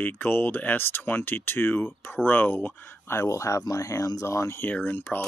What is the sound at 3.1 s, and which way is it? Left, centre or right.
Speech, left.